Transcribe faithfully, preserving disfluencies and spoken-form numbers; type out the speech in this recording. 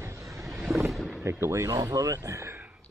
Take the weight off of it.